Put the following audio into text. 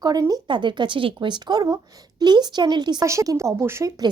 করেননি তাদের কাছে রিকোয়েস্ট করব, প্লিজ চ্যানেলটি পাশে কিন্তু অবশ্যই প্রেস।